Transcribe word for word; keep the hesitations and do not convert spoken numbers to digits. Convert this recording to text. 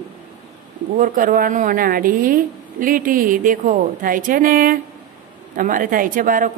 ગોળ કરવાનું અને આડી લીટી. દેખો, થાય છે ને? તમારે થાય છે બાળકો?